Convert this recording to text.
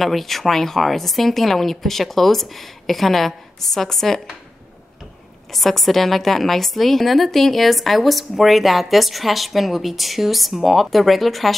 Not really trying hard. It's the same thing like when you push it closed, it kind of sucks it in like that nicely. Another thing is I was worried that this trash bin would be too small. The regular trash